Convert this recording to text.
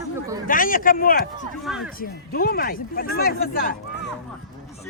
Даня, кому? Думай, поднимай глаза.